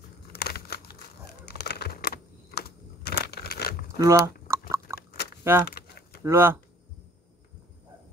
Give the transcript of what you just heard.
일로와. 야, 일로와.